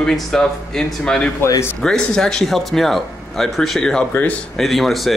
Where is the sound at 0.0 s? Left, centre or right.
Centre.